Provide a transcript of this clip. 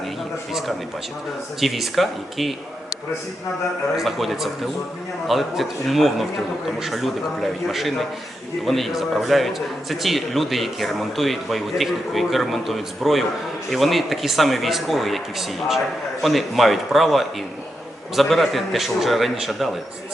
Їх війська не бачать. Ті війська, які знаходяться в тилу, але це умовно в тилу, тому що люди купляють машини, вони їх заправляють. Це ті люди, які ремонтують бойову техніку, які ремонтують зброю, і вони такі самі військові, як і всі інші. Вони мають право і забирати те, що вже раніше дали.